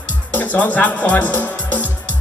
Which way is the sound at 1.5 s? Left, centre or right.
Left.